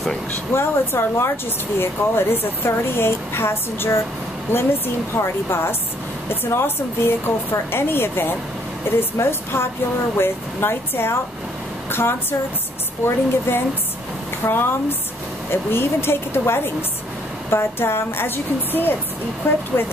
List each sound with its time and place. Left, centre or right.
0.6 s speech: left
13.5 s speech: left